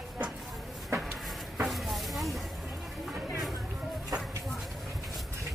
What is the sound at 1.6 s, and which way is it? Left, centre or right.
Hiss, centre.